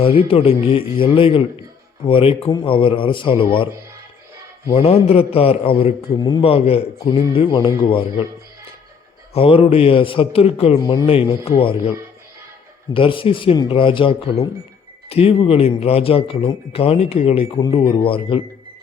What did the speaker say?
நதி தொடங்கி எல்லைகள் வரைக்கும் அவர் அரசாளுவார். வனாந்திரத்தார் அவருக்கு முன்பாக குனிந்து வணங்குவார்கள். அவருடைய சத்துருக்கள் மண்ணை நக்குவார்கள். தர்சீசின் ராஜாக்களும் தீவுகளின் ராஜாக்களும் காணிக்கைகளை கொண்டு வருவார்கள்.